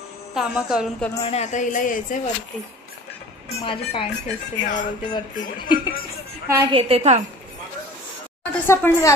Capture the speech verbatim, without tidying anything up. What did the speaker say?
कामं करून करून. आणि आता हिला यायचंय वरती. माझी पॅन्ट खेचते, मला बोलते वरती घे. हा, घेते, थांब. तसं आपण.